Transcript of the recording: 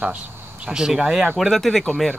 O sea, Que te diga, acuérdate de comer.